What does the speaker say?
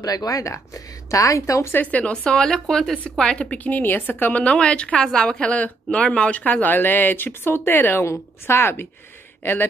E guardar, tá? Então, pra vocês terem noção, olha quanto esse quarto é pequenininho. Essa cama não é de casal, aquela normal de casal. Ela é tipo solteirão, sabe? Ela é